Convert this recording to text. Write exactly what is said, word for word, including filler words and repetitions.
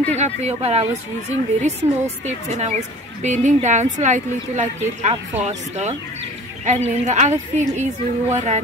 Up the hill, but I was using very small steps and I was bending down slightly to like get up faster. And then the other thing is, when we were running.